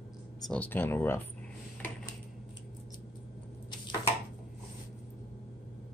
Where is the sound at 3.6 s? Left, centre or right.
Centre.